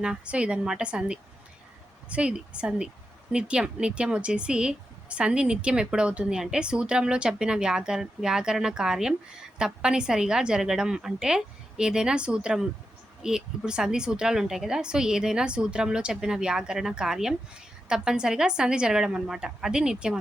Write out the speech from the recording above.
So ఇదన్నమాట సంధి. So ఇది సంధి. నిత్యం వచ్చేసి సంధి నిత్యం ఎప్పుడవుతుంది అంటే సూత్రంలో చెప్పిన వ్యాకరణ కార్యం తప్పనిసరిగా జరగడం. అంటే ఏదైనా సూత్రం, ఇప్పుడు సంధి సూత్రాలు ఉంటాయి కదా, సో ఏదైనా సూత్రంలో చెప్పిన వ్యాకరణ కార్యం తప్పనిసరిగా సంధి జరగడం అనమాట. అది నిత్యం.